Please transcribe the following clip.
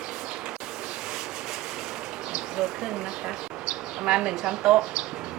1 กิโลครึ่งนะคะ ประมาณ 1 ช้อนโต๊ะ